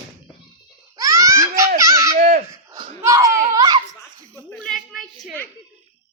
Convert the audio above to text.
Bullet মারছে।